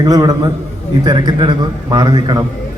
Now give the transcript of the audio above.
നിങ്ങൾ ഇവിടുന്ന് ഈ തിരക്കിന്റെ അടുത്ത് മാറി നിൽക്കണം.